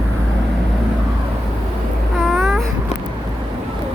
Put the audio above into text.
아.